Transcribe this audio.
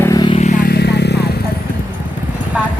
การในการขายคัสซีมินิบัส